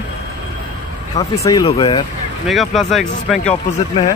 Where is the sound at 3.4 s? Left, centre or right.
Left.